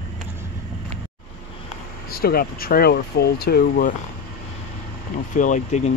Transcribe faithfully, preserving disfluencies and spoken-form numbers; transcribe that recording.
Still got the trailer full too, but I don't feel like digging.